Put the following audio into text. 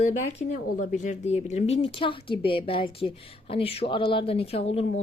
Belki ne olabilir diyebilirim. Bir nikah gibi belki. Hani şu aralarda nikah olur mu?